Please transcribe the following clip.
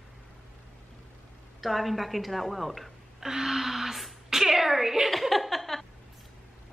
Diving back into that world. Ah, scary.